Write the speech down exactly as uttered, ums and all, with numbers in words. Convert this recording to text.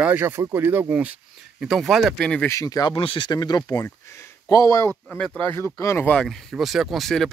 Já foi colhido alguns. Então vale a pena investir em quiabo no sistema hidropônico. Qual é a metragem do cano, Wagner, que você aconselha?